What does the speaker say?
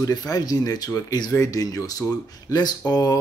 So the 5G network is very dangerous. So let's all